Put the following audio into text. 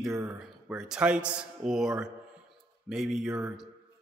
Either wear tights or maybe you're